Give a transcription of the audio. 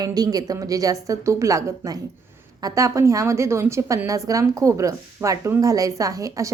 Binding येतं, म्हणजे जास्त तूप लागत नाही. आता आपण ह्यामध्ये 250 ग्राम खोबरं वाटून घालायचं आहे. अशा.